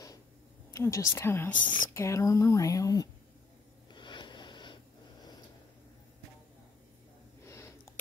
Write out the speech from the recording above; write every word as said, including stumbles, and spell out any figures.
And just kinda scatter 'em around.